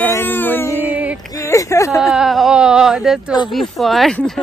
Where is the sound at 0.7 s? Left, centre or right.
Centre.